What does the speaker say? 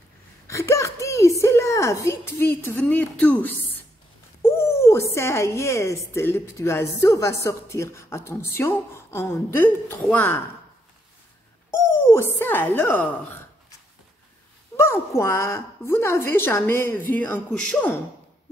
Regardez, c'est là, vite, vite, venez tous. Oh, ça y est, le petit oiseau va sortir. Attention, 1, 2, 3. Oh, ça alors. Bon quoi, vous n'avez jamais vu un cochon?